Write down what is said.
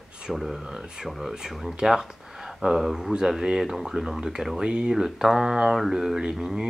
Sur une carte. Vous avez donc le nombre de calories, le temps, les minutes.